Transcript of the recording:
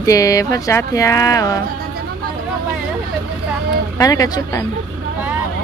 Chị phát ra theo. Bán cái chút bạn.